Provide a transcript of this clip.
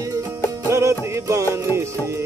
তারা দিবানিশি।